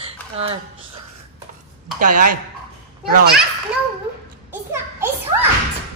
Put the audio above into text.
Rồi. Trời ơi. No, Rồi. No, it's not. It's hot.